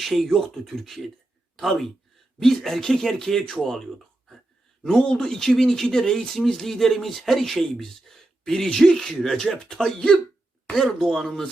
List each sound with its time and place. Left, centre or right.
0.0 s speech: centre
7.5 s speech: centre
9.5 s speech: centre